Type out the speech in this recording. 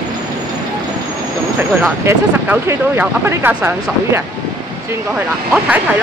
咁食去啦。79K 都有，啊不過呢架上水嘅，轉過去啦。我睇一睇。